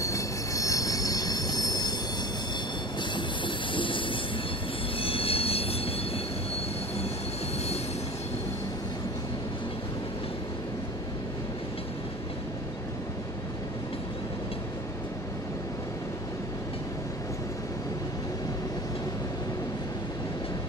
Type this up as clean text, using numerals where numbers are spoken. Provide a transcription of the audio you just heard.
(no speech)